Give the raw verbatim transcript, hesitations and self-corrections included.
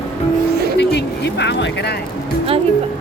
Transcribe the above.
จริงๆที่ฟ้าหอยก็ได้ เออที่